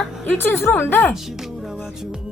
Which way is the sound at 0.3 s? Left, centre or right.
Left.